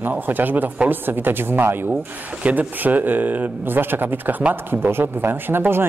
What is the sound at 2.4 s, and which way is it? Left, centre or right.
Speech, right.